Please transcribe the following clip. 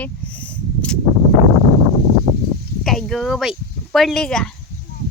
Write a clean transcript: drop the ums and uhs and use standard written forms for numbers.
काय ग बाई, पडली का?